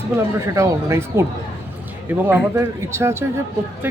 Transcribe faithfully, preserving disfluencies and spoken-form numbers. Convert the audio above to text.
আমরা সেটা অর্গানাইজ করব এবং আমাদের ইচ্ছা আছে যে প্রত্যেক।